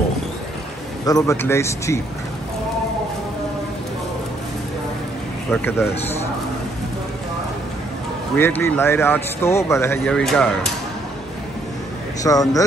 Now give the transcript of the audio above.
A little bit less cheap. Look at this. Weirdly laid out store, but here we go. So on this